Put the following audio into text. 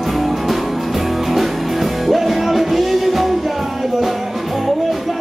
Well, I'm an easygoing guy, but I always got.